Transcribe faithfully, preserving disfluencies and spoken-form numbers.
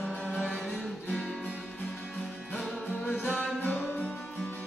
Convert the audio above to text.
Night and day, 'cause I know.